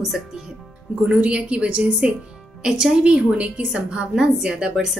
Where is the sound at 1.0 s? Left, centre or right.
Right.